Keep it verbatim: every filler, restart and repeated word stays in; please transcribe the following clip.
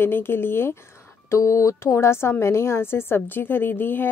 लेने के लिए। तो थोड़ा सा मैंने यहाँ से सब्जी खरीदी है।